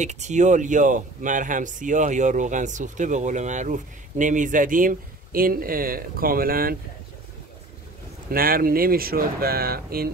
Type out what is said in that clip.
ایکتیول یا مرهم سیاه یا روغن سوخته به قول معروف نمی‌زدیم، این کاملا نرم نمی‌شد و این.